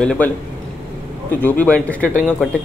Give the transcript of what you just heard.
Available है। तो जो भी भाई इंटरेस्टेड रहेंगे कॉन्टेक्ट।